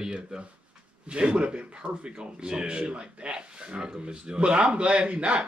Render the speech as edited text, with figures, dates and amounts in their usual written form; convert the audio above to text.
Yet though. Jay would have been perfect on some shit like that. Alchemist joint. But I'm glad he not.